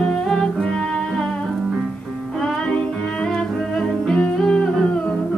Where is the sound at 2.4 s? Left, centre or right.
Centre.